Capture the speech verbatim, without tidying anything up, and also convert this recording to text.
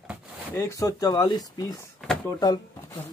एक सौ चवालीस पीस टोटल।